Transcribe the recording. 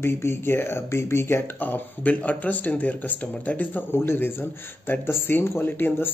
build a trust in their customer. That is the only reason that the same quality and the